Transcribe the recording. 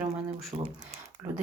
У мене ушло. Людей.